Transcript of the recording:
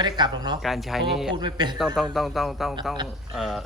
ไม่ได้กลับหรอกเนาะ การใช้นี่ เพราะว่าพูดไม่เป็น ต้อง